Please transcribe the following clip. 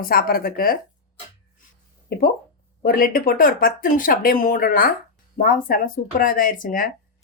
சாப்பிட்றதுக்கு. இப்போது ஒரு லெட்டு போட்டு ஒரு 10 நிமிஷம் அப்படியே மூடலாம். மாவு செம சூப்பராக இதாயிருச்சுங்க.